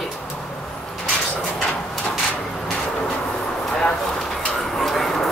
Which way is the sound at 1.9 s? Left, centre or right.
Centre.